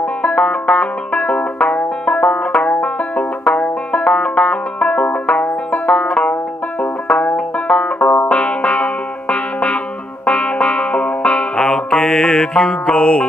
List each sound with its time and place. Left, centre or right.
0.0 s banjo: left
4.8 s music: left
6.8 s banjo: left
8.3 s music: left